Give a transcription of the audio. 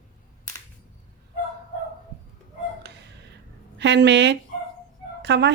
Handmade คำว่า